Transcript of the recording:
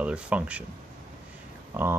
Function.